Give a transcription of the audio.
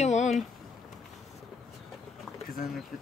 Alone. Because then if